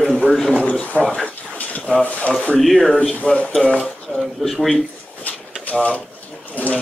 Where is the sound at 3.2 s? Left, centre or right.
Left.